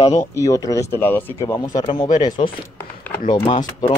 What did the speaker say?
Lado y otro de este lado, así que vamos a remover esos lo más pronto.